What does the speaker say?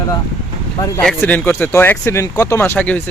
Accident করছে। তো accident কত মাস আগে হয়েছে?